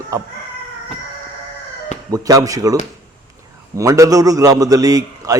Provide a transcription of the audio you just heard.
ಮುಖ್ಯಾಂಶಗಳು. ಮಂಡಲೂರು ಗ್ರಾಮದಲ್ಲಿ.